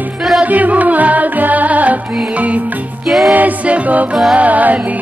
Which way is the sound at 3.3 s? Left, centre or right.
Right.